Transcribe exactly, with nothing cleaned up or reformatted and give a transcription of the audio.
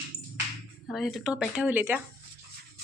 आता इथं टोप्या ठेवले त्या.